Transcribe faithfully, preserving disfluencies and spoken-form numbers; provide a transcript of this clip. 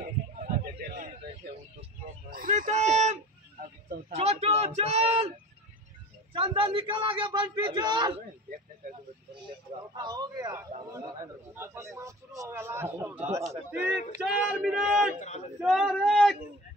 प्रीतम छोटू चल, चंदन निकल आगे, बंटी चल। हो गया, शुरू हो गया लास्ट। तीन चार मिनट, चार एक।